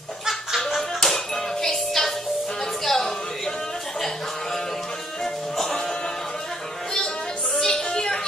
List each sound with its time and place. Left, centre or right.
0.7 s music: centre
2.8 s a sound: centre
5.2 s music: centre
7.6 s music: left